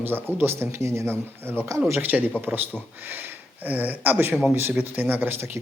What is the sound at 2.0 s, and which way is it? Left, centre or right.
Speech, right.